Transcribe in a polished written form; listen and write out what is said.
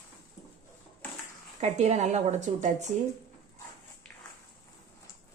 கட்டியெல்லாம் நல்லா உடச்சி விட்டாச்சு.